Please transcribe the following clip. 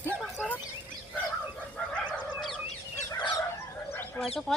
હોય તો.